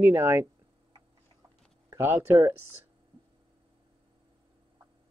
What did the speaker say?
99. Kyle Turris.